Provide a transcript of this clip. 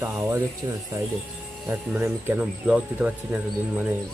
আওয়াজ হচ্ছে না সাইডে, মানে আমি কেন ব্লগ দিতে পারছি না এতদিন, মানে।